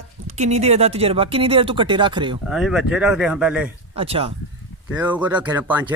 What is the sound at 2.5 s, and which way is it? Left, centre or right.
Speech, centre.